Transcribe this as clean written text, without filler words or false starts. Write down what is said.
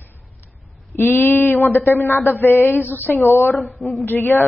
E uma determinada vez o Senhor, um dia,